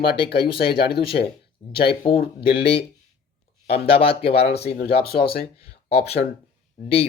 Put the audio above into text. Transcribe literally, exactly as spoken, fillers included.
માટે કયું શહેર જાણીતું છે? જયપુર, દિલ્હી, અમદાવાદ કે વારાણસીનો જવાબ શું આવશે? Option D.